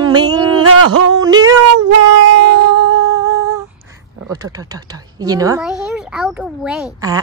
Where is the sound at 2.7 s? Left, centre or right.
Right.